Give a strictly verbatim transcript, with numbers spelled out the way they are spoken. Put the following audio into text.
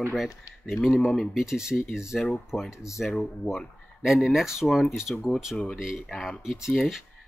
hundred. The minimum in B T C is zero point zero one. Then the next one is to go to the, um, E T H.